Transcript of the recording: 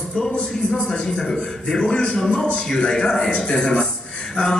ストームシリーズの最新作、レボリューションの主題が出演されます。